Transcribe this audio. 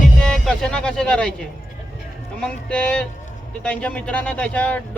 ते कसे ना कसे करायचे. तर मग ते त्यांच्या मित्रांना त्याच्या.